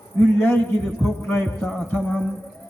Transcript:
Güller gibi koklayıp da atamam.